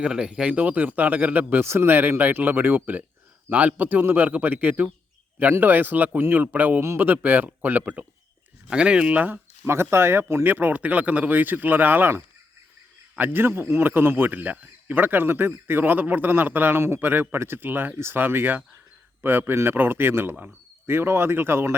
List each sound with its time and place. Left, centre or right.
0.0 s a man's voice: centre; by 10.5 s right
10.5 s a man's voice: right
20.3 s speech: centre
20.8 s a man's voice: right